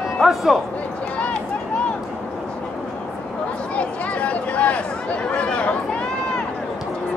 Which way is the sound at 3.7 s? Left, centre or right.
Left.